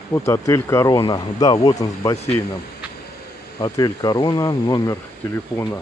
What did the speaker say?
Вот отель «Корона». Да, вот он с бассейном. Отель «Корона», номер телефона.